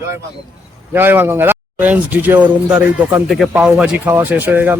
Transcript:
জয় মা Ganga. Friends, DJ অরুণদার এই দোকান থেকে পাও ভাজি খাওয়া শেষ হয়ে গেল।